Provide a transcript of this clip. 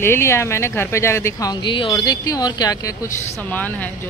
ले लिया है मैंने, घर पे जाकर दिखाऊंगी और देखती हूँ और क्या क्या कुछ सामान है जो।